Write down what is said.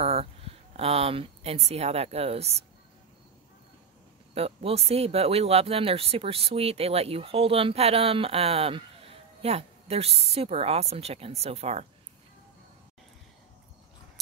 Her and see how that goes. But we'll see. But we love them. They're super sweet. They let you hold them, pet them. Yeah, they're super awesome chickens so far.